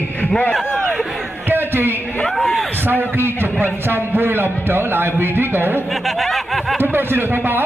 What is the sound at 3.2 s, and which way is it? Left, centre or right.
A man's voice, right.